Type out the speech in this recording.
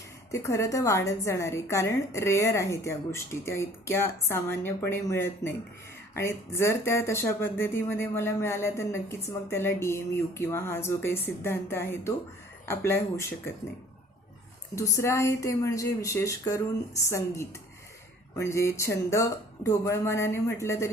ते खरं तर वाढत जाणार आहे, कारण रेअर आहे त्या गोष्टी, त्या इतक्या सामान्यपणे मिळत नाहीत. आणि जर त्या तशा पद्धतीमध्ये मला मिळाल्या तर नक्कीच मग त्याला DMU किंवा हा जो काही सिद्धांत आहे तो अप्लाय होऊ शकत नाही. दुसरं आहे ते म्हणजे विशेष करून संगीत, म्हणजे छंद ढोबळमानाने म्हटलं तरी.